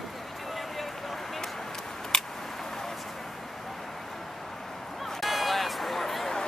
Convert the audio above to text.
We do in every other developing nation. Last warfare.